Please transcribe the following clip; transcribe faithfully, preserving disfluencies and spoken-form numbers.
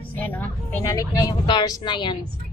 Yan oh, pinalit niya yung tires na yan.